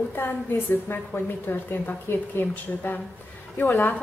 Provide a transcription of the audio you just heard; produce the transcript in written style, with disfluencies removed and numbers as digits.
Után nézzük meg, hogy mi történt a két kémcsőben. Jól látható,